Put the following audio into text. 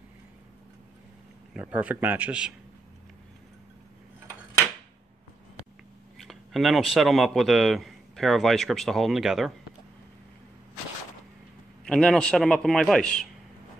They're perfect matches. And then I'll set them up with a pair of vice grips to hold them together. And then I'll set them up in my vise.